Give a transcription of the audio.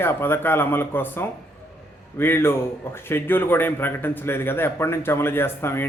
ఆ పథకాల అమలు కోసం వీళ్ళు ఒక షెడ్యూల్ కూడా ఏం ప్రకటించలేదు కదా, ఎప్పటి నుంచి అమలు చేస్తాం?